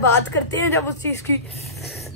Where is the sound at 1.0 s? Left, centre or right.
Centre.